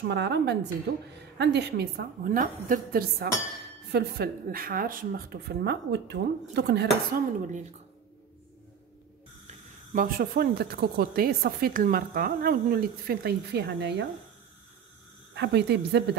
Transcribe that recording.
مرارة من بعد نزيدو. عندي حميصه، وهنا درت درسه فلفل الحار شمختو في الماء والثوم، دوك نهرسهم ونولي لكم. Bon شوفوا درت cocotte، صفيت المرقه، نعاود نولي فين طيب فيها هنايا، حابة يطيب زبدة.